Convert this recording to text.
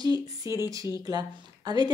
Si ricicla. Avete